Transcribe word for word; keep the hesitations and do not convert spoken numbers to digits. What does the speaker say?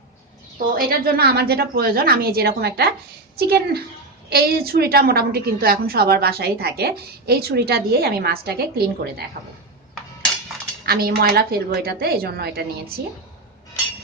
তো এটার জন্য আমার যেটা প্রয়োজন, আমি যেরকম একটা চিকেন, এই ছুরিটা মোটামুটি কিন্তু এখন সবার বাসায় থাকে, এই ছুরিটা দিয়েই আমি মাছটাকে ক্লিন করে দেখাবো। আমি ময়লা ফেলবো এটাতে, এই জন্য এটা নিয়েছি।